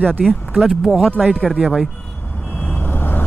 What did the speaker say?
जाती है। क्लच बहुत लाइट कर दिया भाई।